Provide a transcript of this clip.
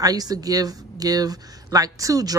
I used to give like 2